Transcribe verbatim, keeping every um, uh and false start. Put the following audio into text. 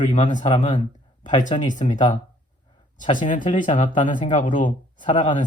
임하는 사람은 발전이 있습니다. 자신은 틀리지 않았다는 생각으로 살아가는.